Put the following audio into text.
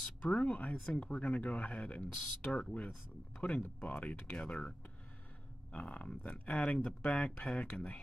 Sprue, I think we're going to go ahead and start with putting the body together, then adding the backpack and the